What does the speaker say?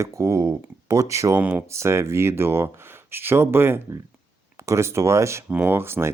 По чому це відео, щоб користувач мог знайти.